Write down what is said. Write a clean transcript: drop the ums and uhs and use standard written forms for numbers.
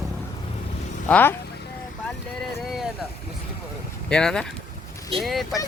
ಆ ಏನಂದ?